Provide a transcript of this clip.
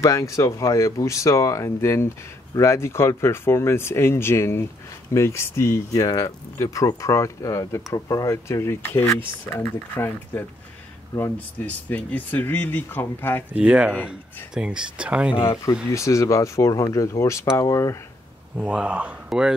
Banks of Hayabusa, and then Radical Performance Engine makes the proprietary case and the crank that runs this thing. It's a really compact V8. Thing's tiny. Produces about 400 horsepower. Wow. Where